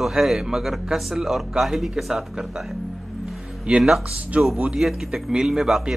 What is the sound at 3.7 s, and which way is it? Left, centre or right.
A man's voice, centre.